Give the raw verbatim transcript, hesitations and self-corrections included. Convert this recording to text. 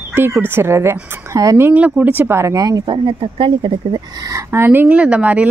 Tea குடிச்சிடுறது. நீங்களும் குடிச்சு பாருங்கள். இங்கே பாருங்கள், தக்காளி கிடக்குது. நீங்களும் இந்த மாதிரிலாம்.